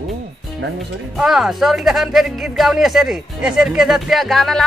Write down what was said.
नानीको शरीर? अँ, शरीर देखाउने, फेरि गीत गाउने यसरी यसरी के छ त्यहाँ गाना।